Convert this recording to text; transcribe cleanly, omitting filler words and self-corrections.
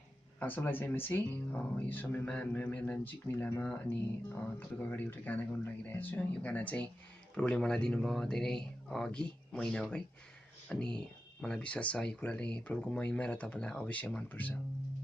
सबलाई जय मसीह। यो समयमा मेरो नाम जिग्मी लामा अनि तपाईँको अगाडि एउटा गाना गाउन लागिरहेको छु। यो गाना चाहिँ प्रभुले मलाई दिनुभयो धेरै अघि, महिना अगाडि, अनि मलाई विश्वास छ यो कुराले प्रभुको महिमा र तपाईँलाई अवश्य मनपर्छ।